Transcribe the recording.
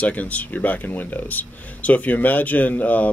Seconds, you're back in Windows. So if you imagine